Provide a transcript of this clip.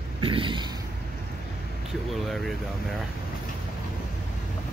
Cute little area down there.